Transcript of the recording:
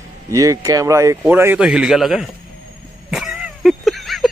ये कैमरा एक और है, ये तो हिल गया लगा।